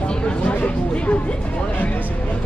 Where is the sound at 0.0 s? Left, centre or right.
Left.